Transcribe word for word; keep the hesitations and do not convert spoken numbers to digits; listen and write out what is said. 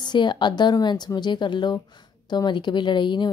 से आधा रोमांस मुझे कर लो तो हमारी कभी लड़ाई नहीं।